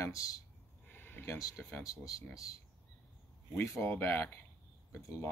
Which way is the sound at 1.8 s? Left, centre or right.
Left.